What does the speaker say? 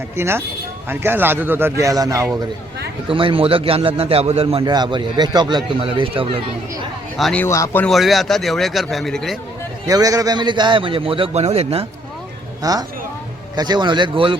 नक्की ना? आणि काय लाजत होतात घ्यायला नाव वगैरे. तर तुम्ही मोदक आणलात ना, त्याबद्दल मंडळ आभारी आहे. बेस्ट ऑफ लक तुम्हाला, बेस्ट ऑफ लक तुम्हाला. आणि आपण वळूया आता देवळेकर फॅमिलीकडे. देवळेकर फॅमिली काय आहे, म्हणजे मोदक बनवलेत ना? हां, कसे बनवलेत? गोल.